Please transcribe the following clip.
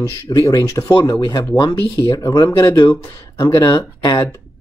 Rearrange the formula. We have 1b here, and what I'm going to do, I'm going to add